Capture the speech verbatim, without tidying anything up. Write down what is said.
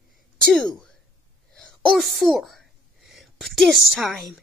two, or four. But this time,